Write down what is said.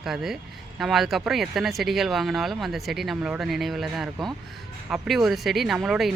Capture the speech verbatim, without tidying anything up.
இருக்காது. நம்ம அதுக்கப்புறம் எத்தனை செடிகள் வாங்கினாலும் அந்த செடி நம்மளோட நினைவில் தான் இருக்கும். அப்படி ஒரு செடி நம்மளோட.